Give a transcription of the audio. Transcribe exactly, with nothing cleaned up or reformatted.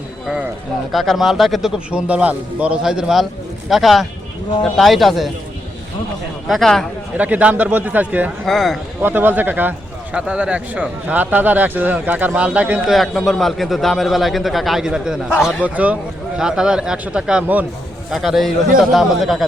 হ্যাঁ। কাকার মালটা কিন্তু খুব সুন্দর মাল, বড় সাইজের মাল। কাকা, এটা টাইট আছে। কাকা, এটা কি দাম দর বলতেছে আজকে? হ্যাঁ। কত বলছে কাকা? সাত হাজার একশো। সাত হাজার একশো। কাকার মালটা কিন্তু এক নম্বর মাল, কিন্তু দামের বেলায় কিন্তু কাকা আগে পারতেছে না। সর্বোচ্চ সাত হাজার একশো টাকা মন কাকার এই রসুনটার দাম বলছে কাকা।